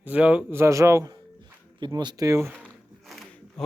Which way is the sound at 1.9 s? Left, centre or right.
Right.